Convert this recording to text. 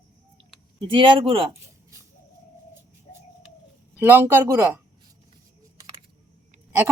জিরার গুঁড়া, লঙ্কার গুঁড়া। এখন।